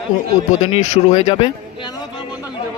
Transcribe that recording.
উদ্বোধনী শুরু হয়ে যাবে।